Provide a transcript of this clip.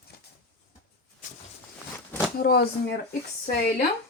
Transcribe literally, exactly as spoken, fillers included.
Розмір ікс ель.